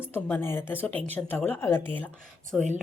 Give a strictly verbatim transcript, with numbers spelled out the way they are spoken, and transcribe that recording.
ತುಂಬಾ ಇರುತ್ತೆ. So tension ತಗೊಳ್ಳೋ ಅಗತ್ಯ ಇಲ್ಲ. ಸೊ ಎಲ್ಲರೂ.